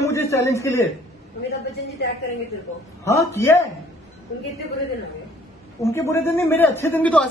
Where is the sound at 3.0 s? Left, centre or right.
Centre.